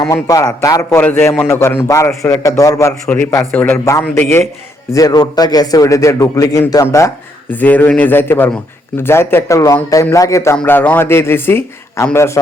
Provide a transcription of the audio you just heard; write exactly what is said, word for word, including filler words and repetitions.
পাড়া, তারপরে যে মনে করেন বারোশোর একটা দরবার শরীফ আছে, ওটার বাম দিকে যে রোডটা গেছে ওইটা দিয়ে ঢুকলে কিন্তু আমরা জেরোইনে যাইতে পারবো। কিন্তু যাইতে একটা লং টাইম লাগে। তো আমরা রওনা দিয়ে দিছি আমরা।